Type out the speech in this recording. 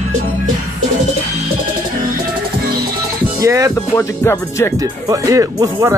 Yeah, the budget got rejected, but it was what I